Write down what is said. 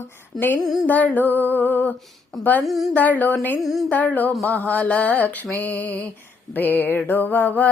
ನಿಂದಳು, ಬಂದಳು ನಿಂದಳು ಮಹಾಲಕ್ಷ್ಮಿ, ಬೇಡುವವರ.